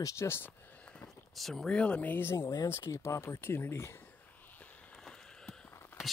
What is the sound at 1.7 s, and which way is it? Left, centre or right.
Speech, left.